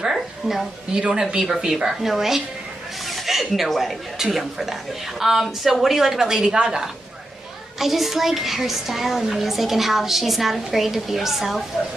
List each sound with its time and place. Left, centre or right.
0.0 s a sound: centre
0.9 s a woman's voice: centre
7.8 s a woman's voice: centre